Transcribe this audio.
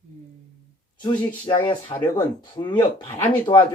주식시장의 사력은 풍력, 바람이 도와줘.